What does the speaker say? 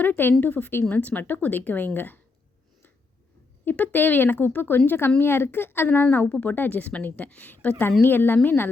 ஒரு 10 to 15 minutes மட்டும் கொதிக்க வைங்க. இப்போ தேவை எனக்கு உப்பு கொஞ்சம் கம்மியாக இருக்குது, அதனால் நான் உப்பு போட்டு அட்ஜஸ்ட் பண்ணிட்டேன். இப்போ தண்ணி எல்லாமே நல்லா.